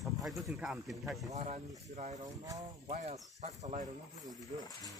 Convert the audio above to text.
Phai do sin kha amtwi thai si. Warani chwrai rokno baya sak chalai rokno bujok di do.